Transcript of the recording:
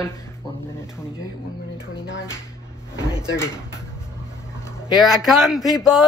1 minute 28, 1 minute 29, 1 minute 30. Here I come, people!